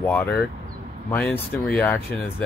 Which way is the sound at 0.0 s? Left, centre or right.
Centre.